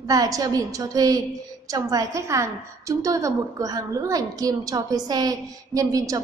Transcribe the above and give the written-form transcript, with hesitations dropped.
Và treo biển cho thuê. Trong vài khách hàng, chúng tôi vào một cửa hàng lữ hành kiêm cho thuê xe. Nhân viên cho.